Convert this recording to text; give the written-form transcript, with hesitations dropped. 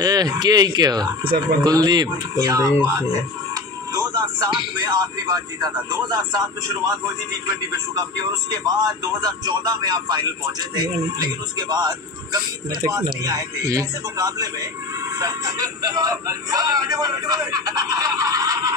के ही के हो? कुलदीप। कुलदीप। 2007 में आखिरी बार जीता था। 2007 में शुरुआत हुई थी T20 विश्व कप की और उसके बाद 2014 में आप फाइनल पहुंचे थे, लेकिन उसके बाद कभी इतने पास नहीं आए थे। ऐसे मुकाबले में।